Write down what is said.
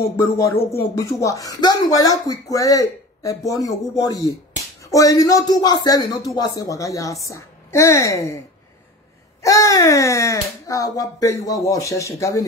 Gbe erha uwa rre, ogun gbe iye uwa. Vbene uwa ya ku iku ẹre, ẹbọ ni ọ wu uwa rrie. O, emwi ne ọ du uwa sẹ, emwi ne ọ du uwa sẹ, wa gha ya sa. A wa bẹ ye uwa, wa ọshẹshẹ ga vbene.